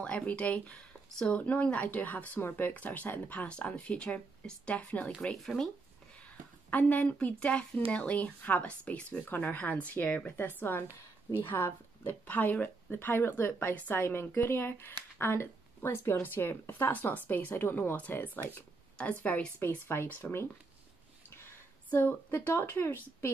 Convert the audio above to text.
Every day. So knowing that I do have some more books that are set in the past and the future is definitely great for me. And then we definitely have a space book on our hands here with this one. We have The Pirate Loop by Simon Guerrier, and let's be honest here, if that's not space, I don't know what is. Like, that's very space vibes for me. So the Doctor's